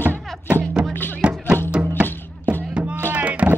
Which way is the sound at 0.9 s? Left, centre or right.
Left.